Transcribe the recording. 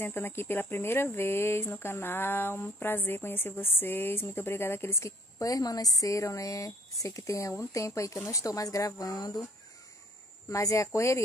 Apresentando aqui pela primeira vez no canal, um prazer conhecer vocês. Muito obrigada àqueles que permaneceram, né? Sei que tem algum tempo aí que eu não estou mais gravando, mas é a correria.